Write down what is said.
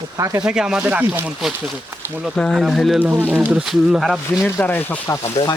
ফাঁকে থেকে আমাদের আক্রমণ করতেছে মূলত। লা ইলাহা ইল্লাল্লাহ মুহাম্মাদুর রাসূলুল্লাহ। খারাপ জিনের দ্বারা এসব কাজ হয়।